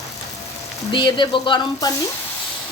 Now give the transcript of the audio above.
দিয়ে দেব গরম পানি।